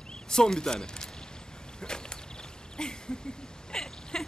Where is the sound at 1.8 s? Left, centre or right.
Centre.